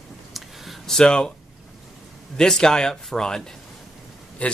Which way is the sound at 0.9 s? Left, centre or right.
Centre.